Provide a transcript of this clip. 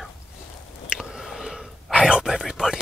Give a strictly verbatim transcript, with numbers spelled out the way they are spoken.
I hope everybody